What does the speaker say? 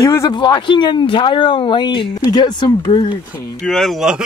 He was blocking an entire lane to get some Burger King. Dude, I love